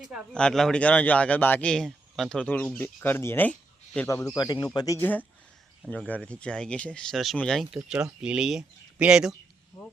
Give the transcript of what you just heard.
આટલા સુધી કરવાનું, જો આગળ બાકી છે, પણ થોડું થોડું કરી દઈએ નહીં. પેલા બધું કટિંગનું પતી ગયું છે. જો ઘરેથી ચા આવી ગઈ છે સરસ મજાની, તો ચલો પી લઈએ. પી નાઈ તું.